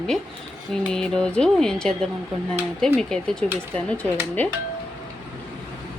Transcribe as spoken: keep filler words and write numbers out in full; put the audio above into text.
నేను ఈరోజు ఏం చేద్దాం అనుకుంటున్నానంటే మీకైతే చూపిస్తాను చూడండి.